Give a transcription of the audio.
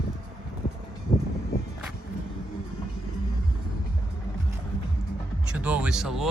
Чудовий салон.